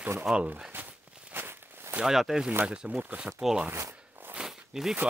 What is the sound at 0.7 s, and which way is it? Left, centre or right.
Walk, right.